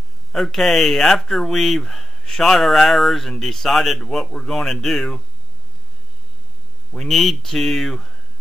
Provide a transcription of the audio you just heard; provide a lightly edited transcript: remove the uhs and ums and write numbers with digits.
Okay, after we've shot our arrows and decided what we're going to do, we need to